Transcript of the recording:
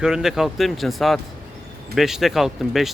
Köründe kalktığım için saat 5'te kalktım. 5.